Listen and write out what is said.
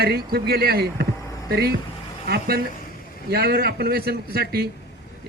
खूप गेले आहे, तरी आपण यावर आपण व्यसनमुक्तीसाठी.